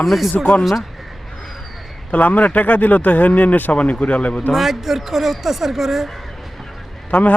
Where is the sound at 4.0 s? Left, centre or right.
Left.